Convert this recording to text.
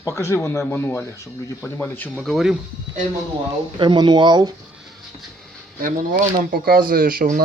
Покажи его на мануале, чтобы люди понимали, о чем мы говорим. Емануал. Мануал. Емануал нам показує, що в